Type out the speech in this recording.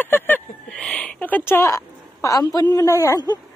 Yung kutsa, paampon mo na yan.